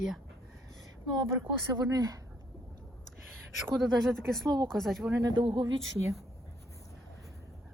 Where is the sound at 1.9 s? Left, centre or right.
Right.